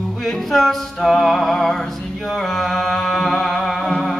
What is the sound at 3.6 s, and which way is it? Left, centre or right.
Music, centre.